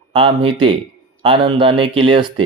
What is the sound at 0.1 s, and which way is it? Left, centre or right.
Speech, right.